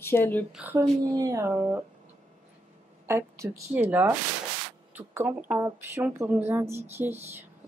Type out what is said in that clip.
Il y a le premier acte qui est là, tout en pion pour nous indiquer.